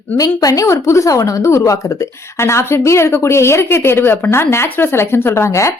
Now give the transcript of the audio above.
Ming பண்ணி ஒரு புதுசா ஒண்ணு வந்து உருவாக்குறது. And option B இருக்கக்கூடிய இயற்கை தேர்வு அப்படின்னா நேச்சுரல் செலெக்ஷன் சொல்றாங்க.